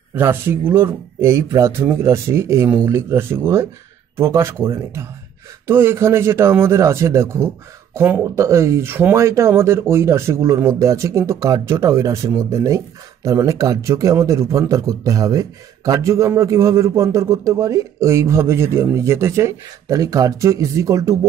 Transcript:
রাশিগুলোর এই প্রাথমিক রাশি, এই মৌলিক রাশিগুলো প্রকাশ করে নিতে হয়। তো এখানে যেটা আমাদের আছে দেখো, ক্ষমতা, এই সময়টা আমাদের ওই রাশিগুলোর মধ্যে আছে, কিন্তু কার্যটা ওই রাশির মধ্যে নেই। তার মানে কার্যকে আমাদের রূপান্তর করতে হবে। কার্যকে আমরা কিভাবে রূপান্তর করতে পারি? এইভাবে যদি আমি যেতে চাই তাহলে কার্য is equal to.